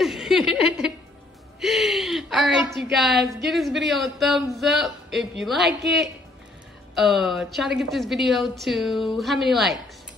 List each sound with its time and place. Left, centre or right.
0.0 s a sound: centre
1.6 s a woman's voice: centre
7.0 s a woman's voice: centre